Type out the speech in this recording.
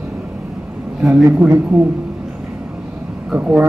Dan liku-liku kekurangan.